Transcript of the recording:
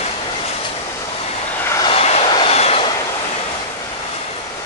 (no speech)